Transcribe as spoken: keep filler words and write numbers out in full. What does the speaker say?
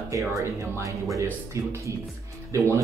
Era in their mind where they're still kids. They want to.